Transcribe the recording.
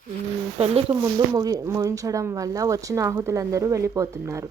పెళ్లికి ముందు ముగించడం వల్ల వచ్చిన ఆహుతులందరూ వెళ్ళిపోతున్నారు.